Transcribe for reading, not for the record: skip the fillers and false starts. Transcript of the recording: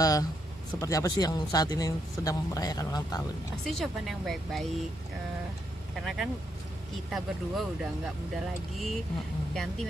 Seperti apa sih yang saat ini sedang merayakan ulang tahun? Pasti ucapan yang baik-baik, karena kan kita berdua udah nggak muda lagi. Yanti.